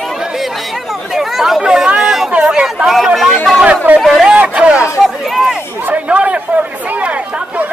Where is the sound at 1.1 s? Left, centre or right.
Centre.